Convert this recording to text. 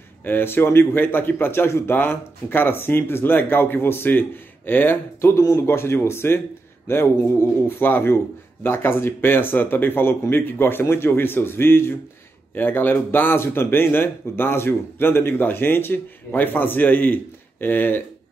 Seu amigo Rei tá aqui para te ajudar, um cara simples, legal que você é, todo mundo gosta de você, né? O Flávio da Casa de Peça também falou comigo que gosta muito de ouvir seus vídeos. A galera, o Dázio também, né? O Dázio, grande amigo da gente, vai fazer aí.